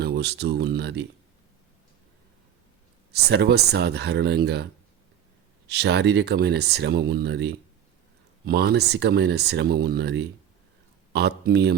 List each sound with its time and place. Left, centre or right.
0.0 s speech: right
3.1 s speech: right